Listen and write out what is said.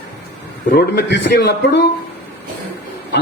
Road మీద తీసుకెళ్ళినప్పుడు.